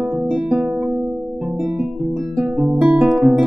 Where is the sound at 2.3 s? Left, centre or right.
Centre.